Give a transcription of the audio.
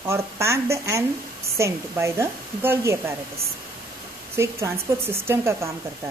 Or packed and sent by the Golgi apparatus. So एक transport system का काम करता।